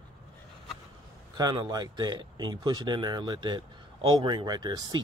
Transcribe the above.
Kind of like that. And you push it in there and let that O-ring right there seat.